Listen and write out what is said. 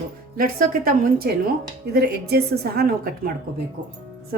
ಲಟ್ಸೋಕ್ಕಿಂತ ಮುಂಚೆನೂ ಇದರ ಎಡ್ಜಸ್ಸು ಸಹ ನಾವು ಕಟ್ ಮಾಡ್ಕೋಬೇಕು. ಸೊ